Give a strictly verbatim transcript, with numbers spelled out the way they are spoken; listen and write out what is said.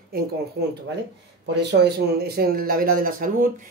En conjunto, ¿vale? Por eso es, un, es en la vela de la salud.